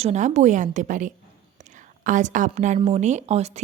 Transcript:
বয়ে আনতে পারে। আজ আপনার মনে অস্থির।